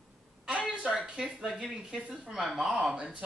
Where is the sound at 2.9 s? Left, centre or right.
Right.